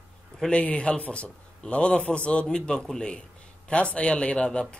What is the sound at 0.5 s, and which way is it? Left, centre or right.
A man's voice, centre.